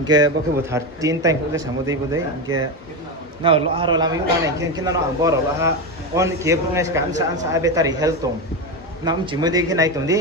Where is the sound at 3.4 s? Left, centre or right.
Centre.